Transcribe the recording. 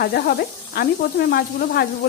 ভাজা হবে। আমি প্রথমে মাছগুলো ভাজবো।